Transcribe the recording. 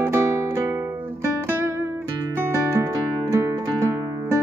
(no speech)